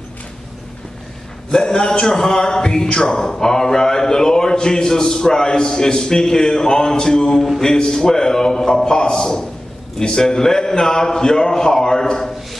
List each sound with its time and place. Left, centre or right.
1.5 s a man's voice: left